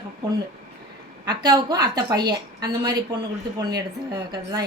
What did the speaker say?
பொண்ணு, அக்காவுக்கும் அத்தை பையன், அந்த மாதிரி பொண்ணு கொடுத்து பொண்ணு எடுத்த கதை தான்.